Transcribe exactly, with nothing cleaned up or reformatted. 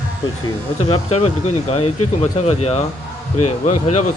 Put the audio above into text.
그렇지. 어차피 앞이 짧아질 거니까. 이쪽도 마찬가지야. 그래, 모양 잘 잡았어.